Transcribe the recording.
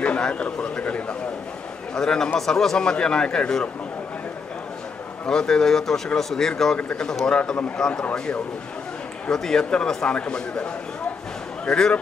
ನಾಯಕರ ಕೊರತೆಗಳಿಲ್ಲ. ಆದರೆ ನಮ್ಮ ಸರ್ವಸಮ್ಮತಿಯ ನಾಯಕ ಯಡಿಯೂರಪ್ಪನವರು 45-50 ವರ್ಷಗಳ ಸುದೀರ್ಘವಾಗಿರ್ತಕ್ಕಂಥ ಹೋರಾಟದ ಮುಖಾಂತರವಾಗಿ ಅವರು ಇವತ್ತು ಎತ್ತರದ ಸ್ಥಾನಕ್ಕೆ ಬಂದಿದ್ದಾರೆ. ಯಡಿಯೂರಪ್ಪ.